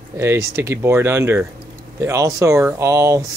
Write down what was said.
a sticky board under. They also are all